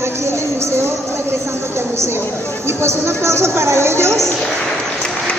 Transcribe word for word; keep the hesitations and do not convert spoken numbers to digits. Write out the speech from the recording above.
Aquí en el museo, regresándote al museo. Y pues un aplauso para ellos.